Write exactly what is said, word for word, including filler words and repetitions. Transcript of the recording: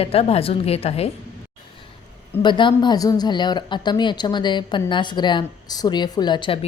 आता भाजून घेत आहे. बदाम भाजून झाल्यावर आता मी याच्यामध्ये पन्नास ग्रॅम सूर्यफुलाच्या बी.